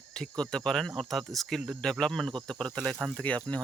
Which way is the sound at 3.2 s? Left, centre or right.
Left.